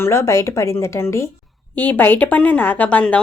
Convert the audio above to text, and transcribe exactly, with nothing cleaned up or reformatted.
బయటపడిందటండి. ఈ బయటపడిన నాగబంధం.